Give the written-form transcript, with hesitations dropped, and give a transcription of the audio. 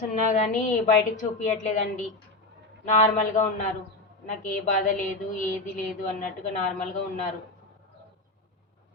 ఉన్నా కానీ బయటకు చూపించట్లేదండి, నార్మల్గా ఉన్నారు. నాకు ఏ బాధ లేదు, ఏది లేదు అన్నట్టుగా నార్మల్గా ఉన్నారు.